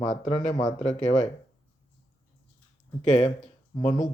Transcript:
માત્ર ને માત્ર કહેવાય કે મનુ.